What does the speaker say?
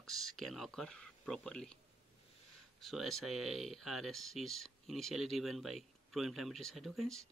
Can occur properly. So SIRS is initially driven by pro-inflammatory cytokines.